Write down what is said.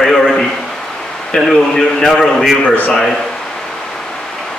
Priority and will never leave her side.